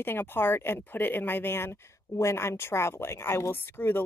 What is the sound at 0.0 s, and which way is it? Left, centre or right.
Speech, left.